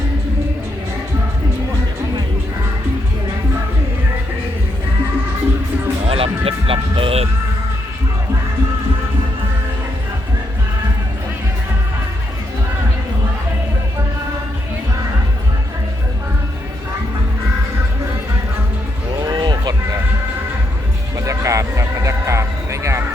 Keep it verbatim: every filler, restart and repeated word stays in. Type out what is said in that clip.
หมอลำเพชรลำเพลิน โอ้คนครับ บรรยากาศครับบรรยากาศในงาน